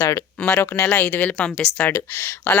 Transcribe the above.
మరొక నెల 5,000 పంపిస్తాడు. అలా.